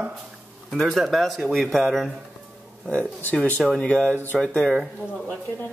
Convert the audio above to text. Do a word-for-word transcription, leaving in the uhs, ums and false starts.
And there's that basket weave pattern that she was showing you guys. It's right there. Doesn't look good.